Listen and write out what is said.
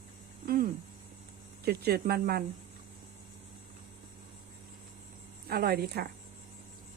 จืดๆมันๆ อร่อยดีค่ะ